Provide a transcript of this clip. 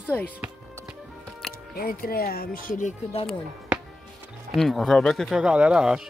Dois. Entre a mexerica e o Danone. Eu quero ver o que a galera acha.